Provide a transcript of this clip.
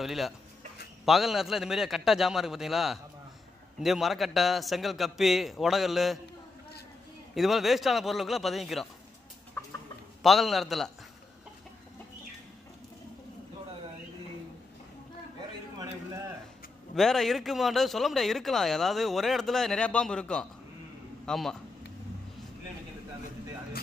வெளியில் பகல் நேரத்தில் இந்த மாதிரி கட்டை ஜாமான் இருக்குது பார்த்தீங்களா? இந்த மரக்கட்டை, செங்கல் கப்பி, உடகல், இது மாதிரி வேஸ்ட்டான பொருளுக்குள்ளே பதுங்கிக்கிறோம் பகல் நேரத்தில். வேற இருக்குமான்றது சொல்ல முடியாது, இருக்கலாம். அதாவது ஒரே இடத்துல நிறையா பாம்பு இருக்கும். ஆமாம்.